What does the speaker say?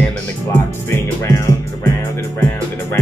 And the clock spinning around and around and around and around.